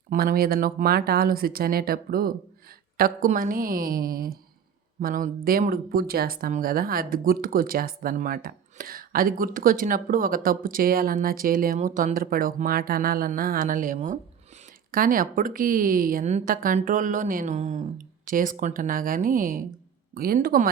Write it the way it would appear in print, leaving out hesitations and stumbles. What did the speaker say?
మనం ఏదన్నా ఒక మాట ఆలోచించి అనేటప్పుడు టక్కుమని మనం దేవుడికి పూజ చేస్తాం కదా, అది గుర్తుకొచ్చేస్తుంది అనమాట. అది గుర్తుకొచ్చినప్పుడు ఒక తప్పు చేయాలన్నా చేయలేము, తొందరపడి ఒక మాట అనాలన్నా అనలేము. కానీ అప్పటికి ఎంత కంట్రోల్లో నేను చేసుకుంటున్నా కానీ ఎందుకో.